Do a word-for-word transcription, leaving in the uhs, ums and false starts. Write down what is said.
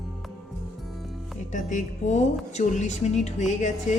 এটা দেখবো চল্লিশ মিনিট হয়ে গেছে।